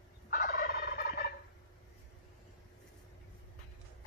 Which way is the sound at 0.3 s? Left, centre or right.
Left.